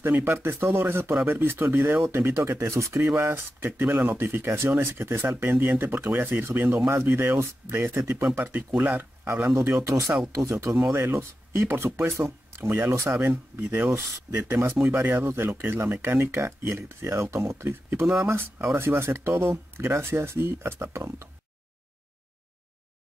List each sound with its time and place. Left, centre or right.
0.0 s speech: right
2.0 s speech: right
3.2 s speech: right
8.4 s speech: right
9.5 s speech: right
10.9 s speech: right
12.9 s speech: right
14.5 s speech: right